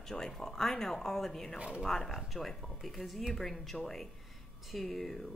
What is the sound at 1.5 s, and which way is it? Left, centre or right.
Speech, right.